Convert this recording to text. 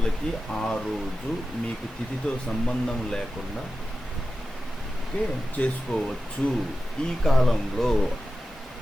ఆ రోజు మీకు తిథితో సంబంధం లేకుండా, ఓకే, చేసుకోవచ్చు ఈ కాలంలో.